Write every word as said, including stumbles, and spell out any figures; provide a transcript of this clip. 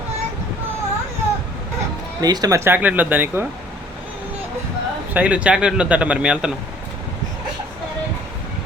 నీ ఇష్టం మరి. చాక్లెట్లు వద్దా నీకు శైలు? చాక్లెట్లు వద్దట మరి, మేము వెళ్తున్నాం.